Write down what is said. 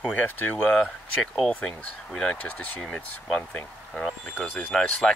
We have to check all things. We don't just assume it's one thing, all right? Because there's no slack.